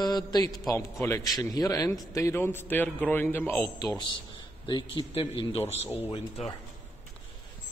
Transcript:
Date palm collection here, and they don't dare growing them outdoors. They keep them indoors all winter.